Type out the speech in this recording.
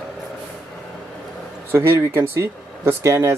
So here we can see the scan has